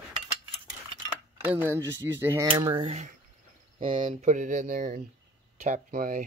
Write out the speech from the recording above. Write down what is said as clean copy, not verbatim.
And then just used a hammer and put it in there and tapped my